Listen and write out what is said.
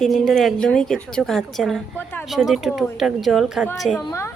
3 দিন ধরে একদমই কিচ্ছু খাচ্ছে না, শুধু একটু টুকটাক জল খাচ্ছে।